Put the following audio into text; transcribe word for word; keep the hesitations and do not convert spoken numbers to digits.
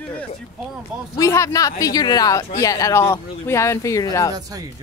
We have not figured it out yet at all. We haven't figured it out.